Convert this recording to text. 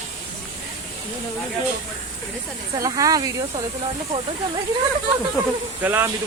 चला, हा व्हिडिओ चालू. तुला वाटलं फोटो चालू आहे. चला, मी.